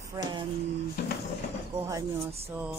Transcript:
Friend, kuha nyo. So,